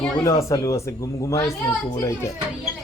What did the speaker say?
పువ్వులు అసలు అసలు గుమగుమాయిస్తున్నాయి పువ్వులు అయితే.